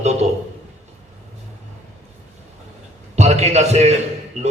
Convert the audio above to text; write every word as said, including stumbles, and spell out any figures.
होतो. पार्किंग असेल.